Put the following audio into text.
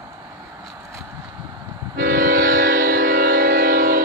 (no speech)